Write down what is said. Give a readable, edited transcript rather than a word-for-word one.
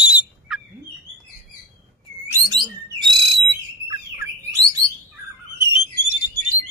(no speech)